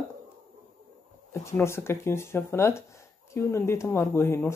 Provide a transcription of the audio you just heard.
እቺ north ከ queen ሲሸፍናት queen እንዴትም አድርጎ ይሄ north።